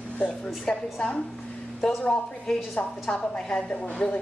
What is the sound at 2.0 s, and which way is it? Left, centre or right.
A woman's voice, centre.